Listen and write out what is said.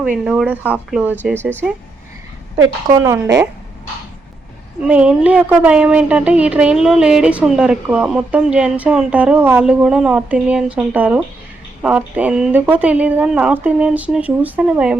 Window కూడా half close చేసేసి పెట్టుకొని ఉండే. మెయిన్లీ ఒక భయం ఏంటంటే ఈ ట్రైన్లో లేడీస్ ఉండరు ఎక్కువ, మొత్తం జెంట్సే ఉంటారు. వాళ్ళు కూడా నార్త్ ఇండియన్స్ ఉంటారు. నార్త్ ఎందుకో తెలియదు కానీ నార్త్ ఇండియన్స్ని చూస్తేనే భయం.